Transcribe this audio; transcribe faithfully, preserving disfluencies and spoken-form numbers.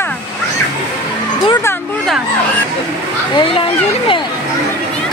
Buradan, buradan. Eğlenceli mi?